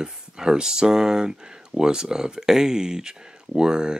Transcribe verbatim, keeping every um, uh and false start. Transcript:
If her son was of age where